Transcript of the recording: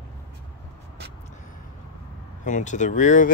Coming to the rear of